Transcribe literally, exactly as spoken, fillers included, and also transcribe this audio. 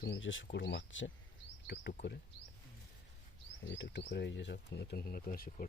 নিচে শুকড় মারছে টুকটুক করে, এই যে টুকটুক করে এই যে সব নতুন নতুন শিকড়।